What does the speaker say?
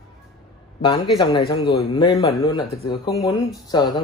Bán cái dòng này xong rồi mê mẩn luôn ạ, thực sự không muốn sờ ra.